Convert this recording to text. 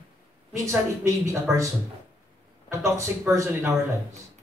Minsan, it may be a person. A toxic person in our lives.